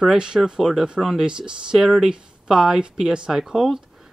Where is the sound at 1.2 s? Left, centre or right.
Right.